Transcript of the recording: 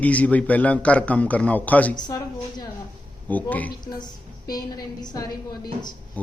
کی سی بھئی پہلاں گھر کم کرنا اوکھا سی؟ سر، بہت زیادہ۔ بہت ویکنیس، پین رہندی ساری باڈی چ۔